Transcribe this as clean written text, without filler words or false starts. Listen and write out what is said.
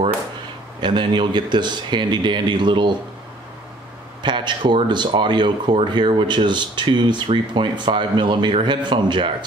And then you'll get this handy dandy little patch cord, this audio cord here, which is two 3.5 millimeter headphone jacks.